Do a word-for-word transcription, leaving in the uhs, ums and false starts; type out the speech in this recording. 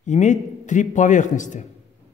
Имеет три поверхности.